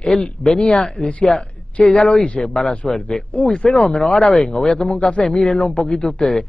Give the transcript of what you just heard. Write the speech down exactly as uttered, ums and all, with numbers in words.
Él venía, decía, che, ya lo hice, mala suerte. Uy, fenómeno, ahora vengo, voy a tomar un café, mírenlo un poquito ustedes.